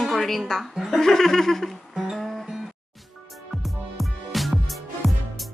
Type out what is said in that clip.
걸린다.